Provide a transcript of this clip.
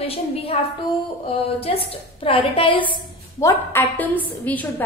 We have to just prioritize what atoms we should